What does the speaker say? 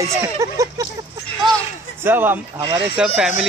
सब हम हमारे सब फैमिली.